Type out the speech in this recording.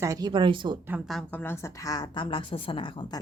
ใจที่บริสุทธิ์ ทำตามกำลังศรัทธา ตามหลักศาสนาของแต่